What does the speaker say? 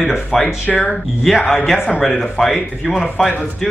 Ready to fight, Cher? Yeah, I guess I'm ready to fight. If you want to fight, let's do